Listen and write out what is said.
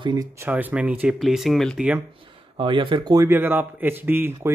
अच्छा इसमें नीचे प्लेसिंग मिलती है। या फिर कोई भी अगर आप HD कोई।